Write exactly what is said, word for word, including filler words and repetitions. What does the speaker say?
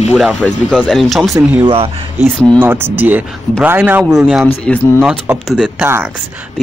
Budapest because Ellen Thompson-Herah is not there. Briana Williams is not up to the task.